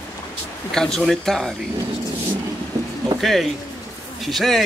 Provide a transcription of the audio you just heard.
Canzonettari. Ok? Ci sei?